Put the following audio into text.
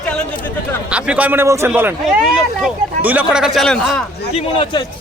আপনি কয় মনে বলছেন বলেন? 2 লক্ষ টাকার চ্যালেঞ্জ। কি মনে হচ্ছে?